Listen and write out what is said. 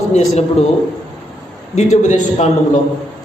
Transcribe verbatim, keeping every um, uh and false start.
చేసినప్పుడు ద్వితీయోపదేశ కాండంలో.